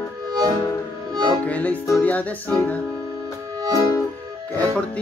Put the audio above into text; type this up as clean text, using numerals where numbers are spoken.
Lo que la historia decida, que por ti.